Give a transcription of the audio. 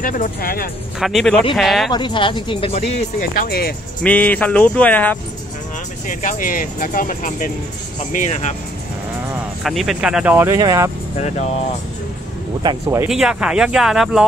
ได้เป็นรถแท้ไง คันนี้เป็นรถแท้ body แท้จริงๆ เป็น body CN9A มีซันรูฟด้วยนะครับ นะฮะเป็น CN9A แล้วก็มาทำเป็นทอมมี่นะครับ คันนี้เป็นกานาดอด้วยใช่ไหมครับ กานาดอ โอ้แต่งสวยที่ยากหายากๆนะครับล้อ